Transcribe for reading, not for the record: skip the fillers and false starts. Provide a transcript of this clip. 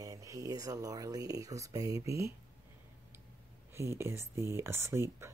And he is a Lauralee Eagles baby. He is the asleep